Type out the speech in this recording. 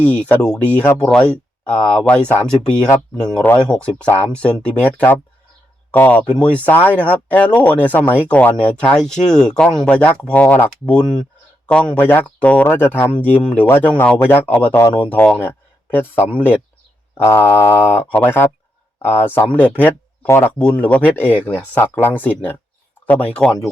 กระดูกดีครับร้อย วัย 30 ปีครับ163เซนติเมตรครับ ก็เป็นมวยซ้ายนะครับแอโร่เนี่ยสมัยก่อนเนี่ยใช้ชื่อก้องพยัคฆ์พอหลักบุญก้องพยัคฆ์โตราชธรรมยิม หรือว่าเจ้าเงาพยัคฆ์อบตโนนทองเนี่ยเพชรสำเร็จ ขอไปครับ สำเร็จเพชรพอหลักบุญหรือว่าเพชรเอกเนี่ยศักดิ์ลังสิตเนี่ย สมัยก่อนอยู่